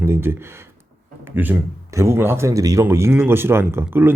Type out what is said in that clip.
근데 이제 요즘 대부분 학생들이 이런 거 읽는 거 싫어하니까 끓는.